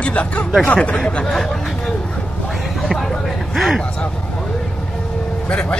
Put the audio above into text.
Pergi belakang. Pergi belakang. Sabar, sabar. Beres balik.